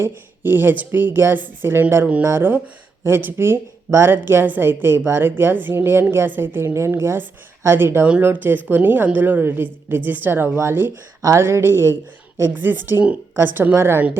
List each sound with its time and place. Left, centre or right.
0.0 s speech: right
8.0 s speech: centre
11.2 s speech: right